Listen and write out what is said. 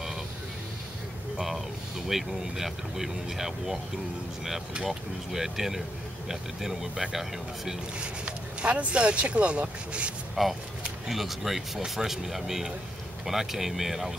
The weight room. Then after the weight room, we have walkthroughs, and after walkthroughs, we're at dinner. And after dinner, we're back out here on the field. How does Chickillo look? Oh, he looks great for a freshman. I mean, when I came in, I was